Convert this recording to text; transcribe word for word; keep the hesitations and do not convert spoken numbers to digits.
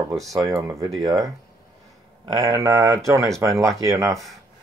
Probably see on the video. And uh, Johnny's been lucky enough.